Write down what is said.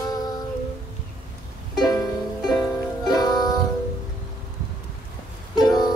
Along, go along.